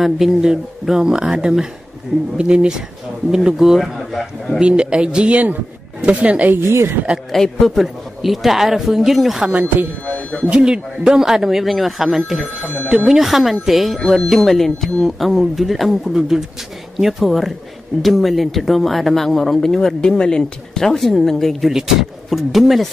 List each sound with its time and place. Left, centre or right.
0.0 s speech: centre
3.8 s speech: centre
4.6 s speech: centre
7.3 s speech: centre
9.4 s speech: right
10.0 s speech: left
10.5 s speech: centre